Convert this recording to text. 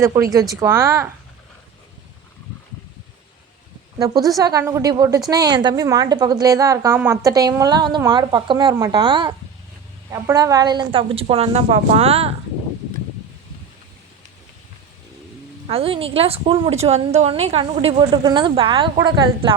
இதை குடிக்க வச்சுக்குவான். இந்த புதுசாக கன்றுக்குட்டி போட்டுச்சுன்னா என் தம்பி மாட்டு பக்கத்துலேயே தான் இருக்கான். மற்ற டைமெல்லாம் வந்து மாடு பக்கமே வர மாட்டான். எப்படா வேலையிலேருந்து தப்பிச்சு போகலான்னு தான் பார்ப்பான். அதுவும் இன்றைக்கெலாம் ஸ்கூல் முடிச்சு வந்த உடனே கன்றுக்குட்டி போட்டிருக்குன்னது பேக் கூட கழட்டல.